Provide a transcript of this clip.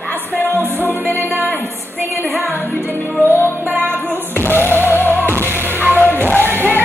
I spent oh so many nights thinking how you did me wrong, but I grew strong. I learned.